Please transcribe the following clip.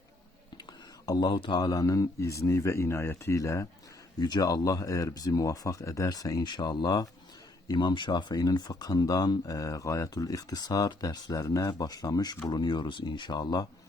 Allahu Teala'nın izni ve inayetiyle Yüce Allah eğer bizi muvaffak ederse inşallah İmam Şafii'nin fıkhından Gayetul İhtisar derslerine başlamış bulunuyoruz inşallah.